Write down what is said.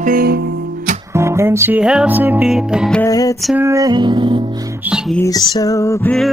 And she helps me be a better man. She's so beautiful.